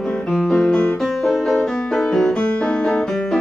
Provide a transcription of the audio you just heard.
(no speech)